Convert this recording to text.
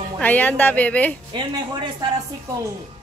Ahí anda, bebé. Es mejor estar así con.